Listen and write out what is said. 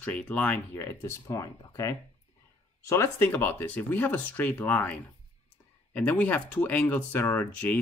Straight line here at this point, okay? So let's think about this. If we have a straight line and then we have two angles that are adjacent.